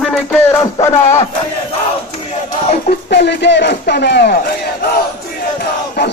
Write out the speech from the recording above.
লীগের রাস্তা না, কুত্তা লীগের রাস্তা না।